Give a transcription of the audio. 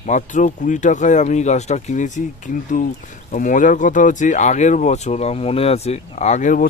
মাত্র 20 টাকায় আমি গাছটা কিনেছি। কিন্তু মজার কথা হচ্ছে, আগের বছর আমার মনে আছে, আগের বছর।